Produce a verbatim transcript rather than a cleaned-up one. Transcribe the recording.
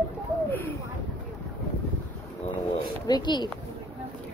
Run away. Ricky.